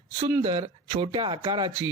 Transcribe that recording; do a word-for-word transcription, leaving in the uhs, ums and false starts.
सुंदर छोट्या आकाराची.